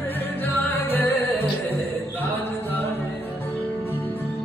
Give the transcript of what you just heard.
जाएंगे। ताजदार।